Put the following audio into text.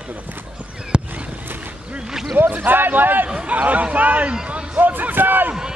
Lots of time, Len! Lots of time! Lots of time!